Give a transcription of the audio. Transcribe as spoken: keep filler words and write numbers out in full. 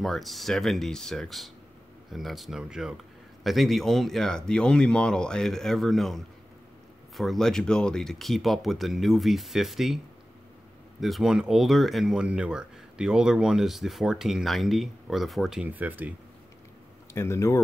Smart seventy-six, and that's no joke. I think the only yeah, the only model I have ever known for legibility to keep up with the Nuvi fifty. There's one older and one newer. The older one is the fourteen ninety or the fourteen fifty, and the newer